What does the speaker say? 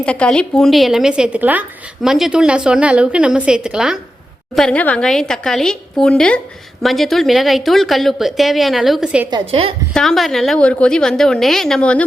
தக்காளி, பூண்டு எல்லாமே சேர்த்துக்கலாம். மஞ்சத்தூள் நான் சொன்ன அளவுக்கு நம்ம சேர்த்துக்கலாம். பாருங்கள், வெங்காயம், தக்காளி, பூண்டு, மஞ்சத்தூள், மிளகாய்த்தூள், கல்லுப்பு தேவையான அளவுக்கு சேர்த்தாச்சு. சாம்பார் நல்லா ஒரு கொதி வந்த உடனே நம்ம வந்து